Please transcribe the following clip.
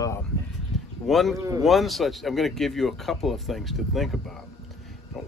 One such, I'm going to give you a couple of things to think about.